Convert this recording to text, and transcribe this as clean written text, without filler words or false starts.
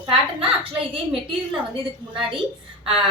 பேட்டர்னா ஆக்சுவலாக இதே மெட்டீரியலில் வந்து இதுக்கு முன்னாடி.